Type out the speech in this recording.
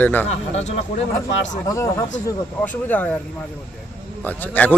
না। হাঁটাচলা করে মানে পার্স অসুবিধা হয় আর কি মাঝে মধ্যে। আচ্ছা, এখন।